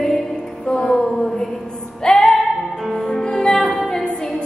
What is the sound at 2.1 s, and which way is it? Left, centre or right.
Music, centre.